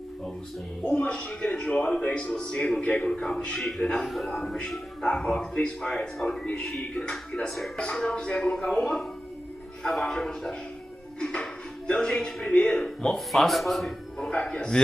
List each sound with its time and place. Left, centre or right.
1.0 s a man's voice: centre
4.0 s a man's voice: centre
7.0 s speech: centre
7.4 s a man's voice: centre
11.1 s music: centre
11.9 s a man's voice: centre
12.4 s a man's voice: centre
14.2 s a man's voice: centre